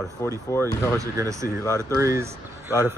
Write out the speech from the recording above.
44, you know what you're going to see. A lot of threes, a lot of